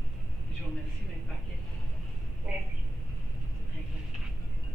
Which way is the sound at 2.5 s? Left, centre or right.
Centre.